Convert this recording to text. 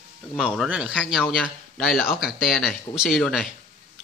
Màu nó rất là khác nhau nha. Đây là ốc cạc te này, cũng si luôn này.